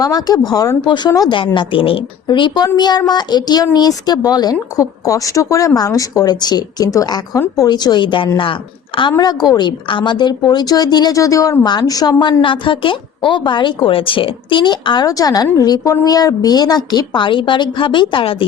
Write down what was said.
মাকে ভরণ পোষণও দেন না তিনি। রিপন মিয়ার মা এটিএন নিউজকে বলেন, খুব কষ্ট করে মানুষ করেছি, কিন্তু এখন পরিচয়ই দেন না। আমরা গরিব, আমাদের পরিচয় দিলে যদি ওর মান সম্মান না থাকে। ও বাড়ি করেছে। তিনি আরও জানান, রিপন মিয়ার বিয়ে নাকি পারিবারিকভাবেই তারা।